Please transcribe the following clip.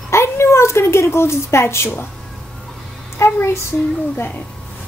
I knew I was going to get a golden spatula. Every single game.